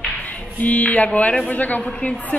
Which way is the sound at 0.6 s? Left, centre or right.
Left.